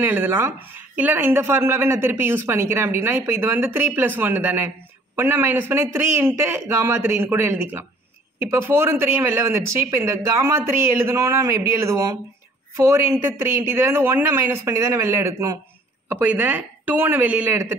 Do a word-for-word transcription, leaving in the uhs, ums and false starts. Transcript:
எழுதலாம். இல்லை நான் இந்த ஃபார்முலாவே நான் திருப்பி யூஸ் பண்ணிக்கிறேன் அப்படின்னா, இப்போ இது வந்து த்ரீ ப்ளஸ் ஒன்று தானே, ஒன்றை மைனஸ் பண்ணி three into gamma த்ரீன்னு கூட எழுதிக்கலாம். இப்போ ஃபோரும் த்ரீயும் வெளில வந்துடுச்சு. இப்போ இந்த காமா த்ரீ எழுதணும்னா நம்ம எப்படி எழுதுவோம்? Four into three into இதில் வந்து ஒன்றை மைனஸ் பண்ணி தானே வெளில எடுக்கணும். அப்போ இதை டூன்னு வெளியில் எடுத்துட்டு.